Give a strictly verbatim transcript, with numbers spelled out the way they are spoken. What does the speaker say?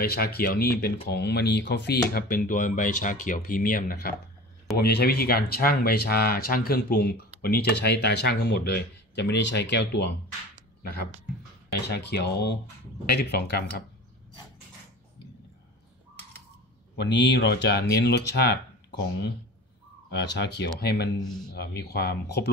ใบชาเขียวนี่เป็นของมณีคอฟฟี่ครับเป็นตัวใบชาเขียวพรีเมียมนะครับผมจะใช้วิธีการชั่งใบชาชั่งเครื่องปรุงวันนี้จะใช้ตาชั่งทั้งหมดเลยจะไม่ได้ใช้แก้วตวง นะครับ ใบชาเขียวใช้สิบสองกรัมครับ วันนี้เราจะเน้นรสชาติของ ชาเขียวให้มันมีความครบ